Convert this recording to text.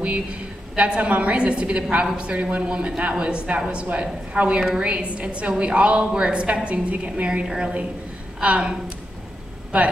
That's how Mom raised us, to be the Proverbs 31 woman. That was how we were raised. And so we all were expecting to get married early. But